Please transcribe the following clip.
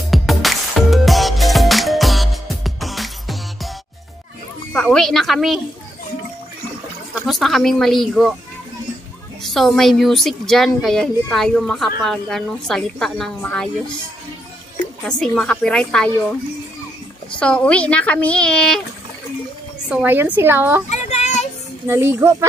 Pauwi na kami. Tapos na kaming maligo. So may music dyan kaya hindi tayo makapag salita ng maayos. Kasi makapiright tayo. So uwi na kami. So ayun sila oh. Hello guys. Naligo pa.